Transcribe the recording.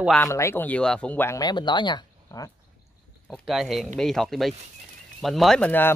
Qua mình lấy con diều phượng hoàng mé bên đó nha. Đó. Ok Hiền bi thọt đi bi. Mình mới mình.